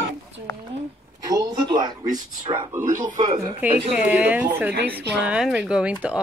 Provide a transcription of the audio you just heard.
Pull the black wrist strap a little further. Okay, Ken. So this one, we're going to